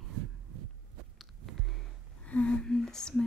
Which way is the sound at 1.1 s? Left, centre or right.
Centre.